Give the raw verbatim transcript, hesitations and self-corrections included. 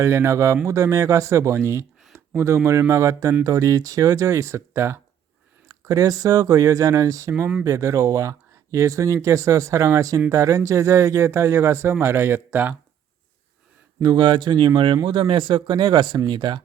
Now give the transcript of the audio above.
달려나가 무덤에 가서 보니 무덤을 막았던 돌이 치어져 있었다. 그래서 그 여자는 시몬 베드로와 예수님께서 사랑하신 다른 제자에게 달려가서 말하였다. 누가 주님을 무덤에서 꺼내갔습니다.